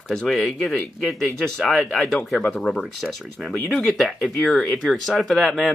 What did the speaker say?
Because we get it, I don't care about the rubber accessories, man. But you do get that. If you're excited for that, man.